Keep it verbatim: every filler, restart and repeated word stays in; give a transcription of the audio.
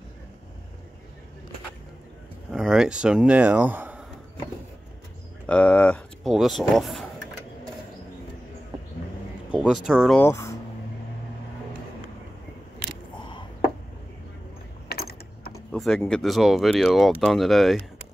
All right, so now, uh, let's pull this off. Pull this turret off. Hopefully I can get this whole video all done today.